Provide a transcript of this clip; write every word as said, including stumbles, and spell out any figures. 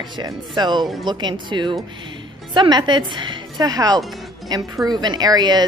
So look into some methods to help improve in areas.